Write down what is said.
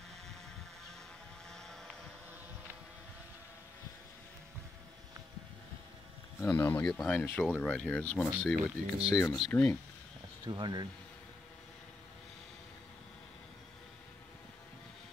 I don't know, I'm gonna get behind your shoulder right here. I just want to see what you can see on the screen. That's 200.